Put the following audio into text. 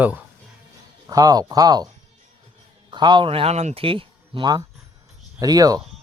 ખાઓ ખાઓ ખાઓ ને આનંદથી માં રહ્યો.